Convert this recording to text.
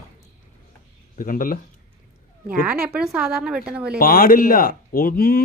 ഇത് കണ്ടല്ലോ. ഞാൻ എപ്പോഴും സാധാരണ വെട്ടുന്ന പോലെ. പാടില്ല, ഒന്നും.